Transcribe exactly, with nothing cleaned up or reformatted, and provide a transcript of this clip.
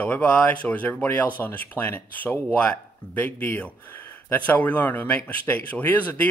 So have I, so has everybody else on this planet. So what? Big deal. That's how we learn. We make mistakes. So here's the deal.